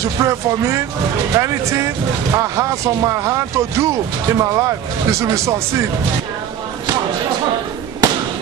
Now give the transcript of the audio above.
You pray for me, anything I have on my hand to do in my life, it will be succeed.